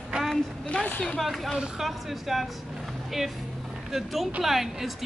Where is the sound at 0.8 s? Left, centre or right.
Left.